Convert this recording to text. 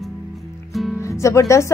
ज़बरदस्त।